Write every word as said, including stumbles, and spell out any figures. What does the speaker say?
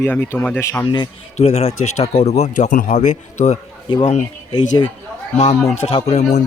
আমি তোমাদের সামনে তুলে ধরার চেষ্টা করব যখন হবে। তো এবং এই যে মা মনসা ঠাকুরের মন্দির।